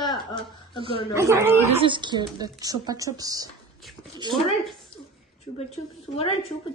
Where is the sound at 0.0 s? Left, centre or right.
Centre.